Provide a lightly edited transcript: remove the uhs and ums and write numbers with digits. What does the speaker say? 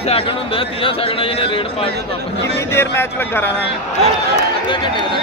سیکنڈ ہوندے آ، 30 سیکنڈاں چ ایہنے ریڈ پا کے واپس۔ کنی دیر میچ لگا رہنا؟ ادھے گھنٹے۔